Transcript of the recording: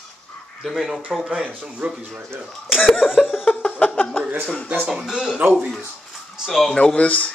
Them ain't no pro pants. Them rookies right there. That's some good. Novius. So Novus.